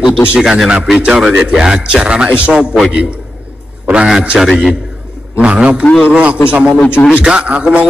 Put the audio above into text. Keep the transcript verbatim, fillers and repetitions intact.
Putusi Kanjeng Nabi ora dia diajar anak sapa iki? Ora ngajar iki. Nah, aku sama nulis gak aku mau.